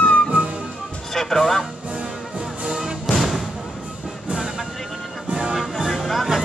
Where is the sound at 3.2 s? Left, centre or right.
Centre.